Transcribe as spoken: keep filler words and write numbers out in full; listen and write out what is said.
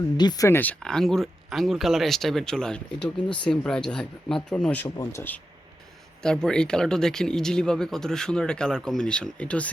Different আঙ্গুর আঙ্গুর colour S টাইপের চলে আসবে। এটাও কিন্তু সেম প্রাইসে থাকবে, মাত্র নয়শো পঞ্চাশ। তারপর এই কালারটা দেখেন ইজিলিভাবে কতটা সুন্দর একটা কালার কম্বিনেশন, এটাও।